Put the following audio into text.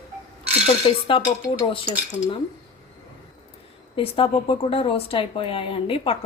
ఇప్పుడు పిస్తా పప్పు రోస్ట్ చేసుకుందాం. పిస్తా పప్పు కూడా రోస్ట్ అయిపోయాయండి. పక్క.